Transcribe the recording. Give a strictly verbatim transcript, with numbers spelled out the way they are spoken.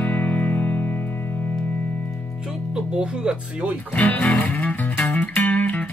ちょっとボフが強いかな。